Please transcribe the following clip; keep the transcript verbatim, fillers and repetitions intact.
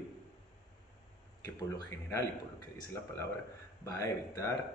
Que por lo general y por lo que dice la palabra va a evitar.